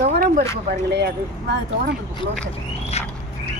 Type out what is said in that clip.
துவரம் பருப்பு பாருங்களேன், அது துவரம் பருப்பு க்ளோஸ்.